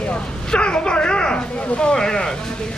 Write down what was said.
三五百来啦，500来啦。